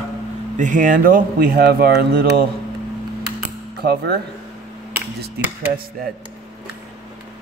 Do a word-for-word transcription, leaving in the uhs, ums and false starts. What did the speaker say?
The handle, we have our little cover. Just depress that.